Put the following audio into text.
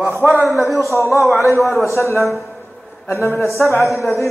وأخبرنا النبي صلى الله عليه وآله وسلم أن من السبعة الذين